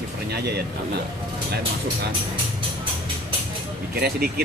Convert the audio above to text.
Kipernya aja ya, lain masuk kan. Mikirnya sedikit.